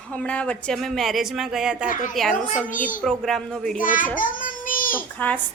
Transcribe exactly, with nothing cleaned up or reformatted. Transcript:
હમણાં વચ્ચે અમે મેરેજમાં ગયા હતા, તો ત્યાંનું સંગીત પ્રોગ્રામનો વિડીયો છે, તો ખાસ.